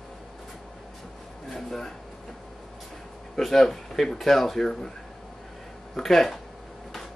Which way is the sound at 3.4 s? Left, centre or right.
Centre.